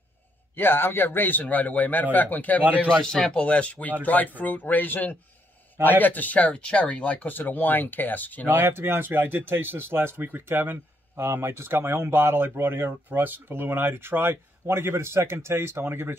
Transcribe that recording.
Yeah, I get raisin right away. Matter of fact, when Kevin gave us a sample last week, dried fruit, raisin. I get the cherry, like because of the wine casks, you know. Now, I have to be honest with you, I did taste this last week with Kevin. I just got my own bottle. I brought it here for us, for Lou and I to try. I want to give it a second taste. I want to give it a